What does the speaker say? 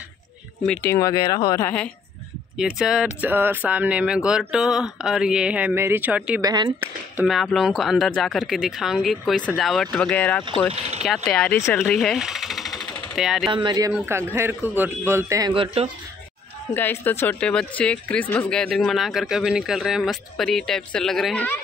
Meeting वगैरह हो रहा है। ये चर्च और सामने में गोरटो और ये है मेरी छोटी बहन। तो मैं आप लोगों को अंदर जा कर के दिखाऊंगी कोई सजावट वगैरह, कोई क्या तैयारी चल रही है। तैयारी मरियम का घर को बोलते हैं गोरटो। गाइस तो छोटे बच्चे क्रिसमस गैदरिंग मना करके अभी निकल रहे हैं, मस्त परी टाइप से लग रहे हैं।